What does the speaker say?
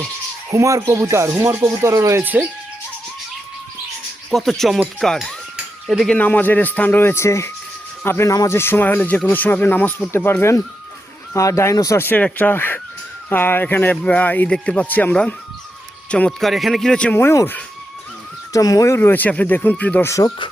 Homer কবুতরও রয়েছে, কত চমৎকার। এদিকে নামাজের স্থান রয়েছে, আপনি নামাজের সময় হলে যে কোনো সময় আপনি নামাজ পড়তে পারবেন। আর ডাইনোসরসের একটা এখানে দেখতে পাচ্ছি আমরা, চমৎকার। এখানে কি রয়েছে? ময়ূর, একটা ময়ূর রয়েছে, আপনি দেখুন প্রিয় দর্শক।